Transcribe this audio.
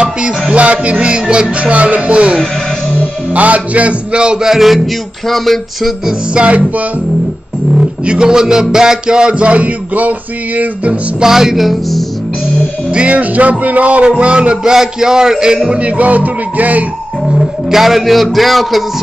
Poppy's black and he wasn't trying to move. I just know that if you come into the cipher, you go in the backyards, all you gon' see is them spiders. Deer's jumping all around the backyard, and when you go through the gate, gotta kneel down because it's